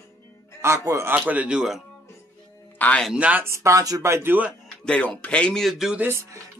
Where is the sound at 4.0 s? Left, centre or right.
Right.